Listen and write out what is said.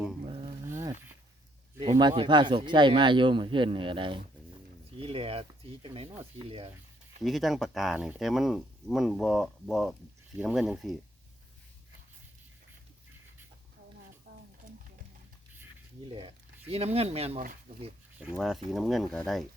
บาด ผมมาสิพาโศกชัยมาอยู่เมื่อคืนนี่ก็ได้ สีแหล่สีจังไหนเนาะสีแหล่ สีคือจังปากกานี่ แต่มันบ่สีน้ำเงินจังซี่ สีแหล่สีน้ำเงินแม่นบ่ลูกพี่ เป็นว่าสีน้ำเงินก็ได้